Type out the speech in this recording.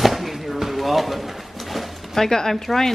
See in here really well, but I'm trying.